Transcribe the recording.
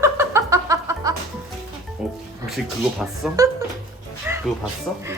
혹시 그거 봤어? 그거 봤어?